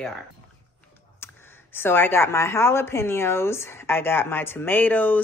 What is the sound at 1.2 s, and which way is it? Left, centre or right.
Speech, centre.